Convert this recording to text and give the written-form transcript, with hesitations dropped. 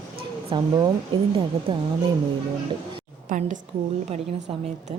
സംഭവം ഇതിന്റെ അകത്ത് ആമയും മുയലുമുണ്ട്. പണ്ട് സ്കൂളിൽ പഠിക്കുന്ന സമയത്ത്.